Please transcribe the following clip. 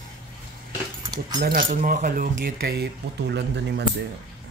Putlan naton, mga kalugit, kay putulan do ni Made.